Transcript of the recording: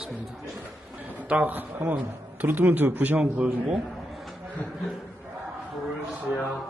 딱 한번 도르트문트 부시 한번 보여주고. 보루시아.